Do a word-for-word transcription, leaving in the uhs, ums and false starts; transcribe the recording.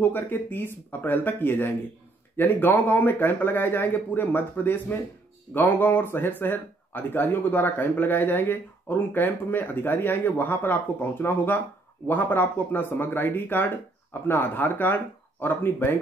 होकर के तीस अप्रैल तक किए जाएंगे। यानी गांव-गांव में कैंप लगाए जाएंगे, पूरे मध्य प्रदेश में गांव-गांव और शहर-शहर अधिकारियों के द्वारा कैंप लगाए जाएंगे और उन कैंप में अधिकारी आएंगे, वहां पर आपको पहुंचना होगा। वहां पर आपको अपना समग्र आईडी कार्ड, अपना आधार कार्ड और अपनी बैंक।